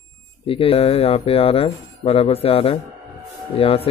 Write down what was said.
ठीक है, यहाँ पे आ रहा है, बराबर से आ रहा है, यहाँ से।